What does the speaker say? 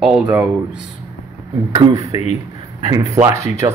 All those goofy and flashy just